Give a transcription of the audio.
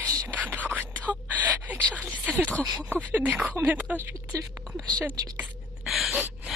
J'ai pas beaucoup de temps. Avec Charlie, ça fait 3 mois qu'on fait des courts-métrages fictifs pour ma chaîne Twix.